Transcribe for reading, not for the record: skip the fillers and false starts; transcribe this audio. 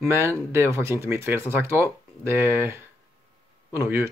Men det var faktiskt inte mitt fel som sagt var. Det var nog.